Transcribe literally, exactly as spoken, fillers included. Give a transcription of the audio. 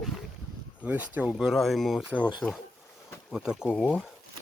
Листя вбираємо оце ось отакого.